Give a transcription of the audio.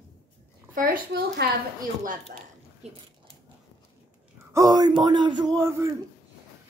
First, we'll have 11. Hi, my name's 11.